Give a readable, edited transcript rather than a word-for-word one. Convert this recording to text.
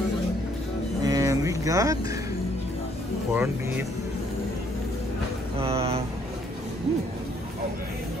And we got corned beef. Ooh.